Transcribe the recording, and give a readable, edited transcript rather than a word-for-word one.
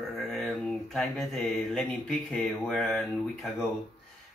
Climbed the Lenin Peak 1 week ago.